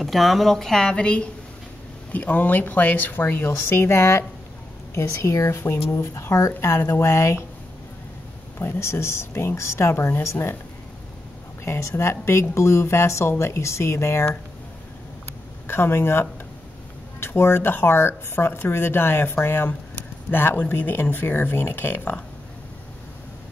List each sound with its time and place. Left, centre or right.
0.0 s speech: centre
0.9 s a woman's voice: left
2.1 s speech: left
3.6 s speech: left
4.9 s speech: left
5.9 s speech: left
8.5 s speech: left
11.6 s speech: left
15.6 s speech: left